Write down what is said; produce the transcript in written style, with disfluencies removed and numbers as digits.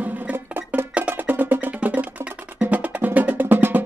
(no speech)